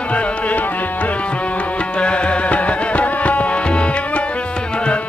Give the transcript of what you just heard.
جت چھوٹے، نمکھ سمرت۔